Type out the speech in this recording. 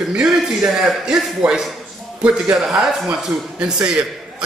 Community to have its voice put together how it wants to and say if